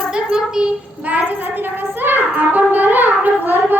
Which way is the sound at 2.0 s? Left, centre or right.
Right.